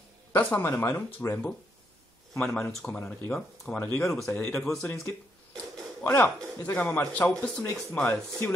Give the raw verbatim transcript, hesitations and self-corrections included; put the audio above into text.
Das war meine Meinung zu Rambo. Meine Meinung zu Commander Krieger. Commander Krieger, du bist ja eh der Größte, den es gibt. Und ja, ich sage einfach mal ciao, bis zum nächsten Mal. See you.